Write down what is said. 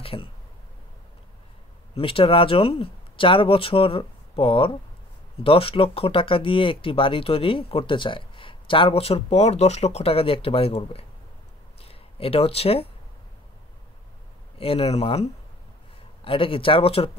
রাখেন। মিস্টার রাজন 4 বছর পর 10 লক্ষ টাকা দিয়ে একটি বাড়ি তৈরি করতে চায়। 4 বছর পর 10 লক্ষ টাকা দিয়ে একটি বাড়ি করবে। এটা হচ্ছে এন এর মান। আর এটা কি 4 বছর।